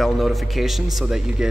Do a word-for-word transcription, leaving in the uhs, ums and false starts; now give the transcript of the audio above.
Bell notifications so that you get